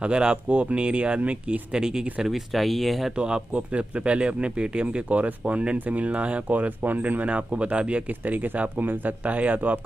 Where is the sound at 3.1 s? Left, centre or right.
Right.